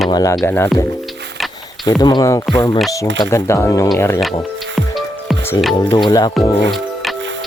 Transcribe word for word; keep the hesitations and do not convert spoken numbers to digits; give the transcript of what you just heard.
Mga alaga natin. Ito, mga farmers, yung kagandahan ng area ko. Kasi although wala akong